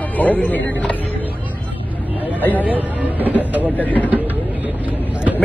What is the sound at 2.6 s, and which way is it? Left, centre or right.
Speech, right.